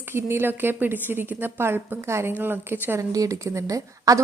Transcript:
സ്കിന്നിലൊക്കെ പിടിച്ചിരിക്കുന്ന പൾപ്പും കാര്യങ്ങളൊക്കെ ചുരണ്ടിയെടുക്കുന്നുണ്ട്.